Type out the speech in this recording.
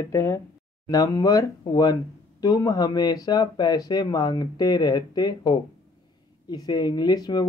लेते हैं। नंबर 1, तुम हमेशा पैसे मांगते रहते हो। इसे इंग्लिश में।